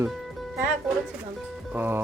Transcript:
হ্যাঁ, করেছিলাম। ও।